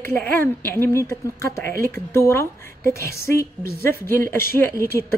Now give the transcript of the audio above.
العام يعني منين تتنقطع عليك الدورة تتحسي بزاف ديال الأشياء اللي.